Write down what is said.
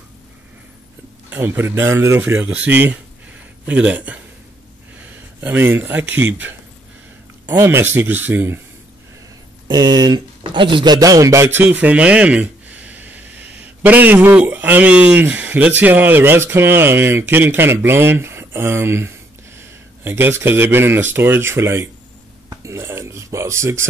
I'm gonna put it down a little for y'all can see. Look at that. I mean, I keep all my sneakers clean. And I just got that one back too from Miami. But anywho, I mean, let's see how the rest come out. I mean, I'm getting kind of blown. I guess because they've been in the storage for like about 6,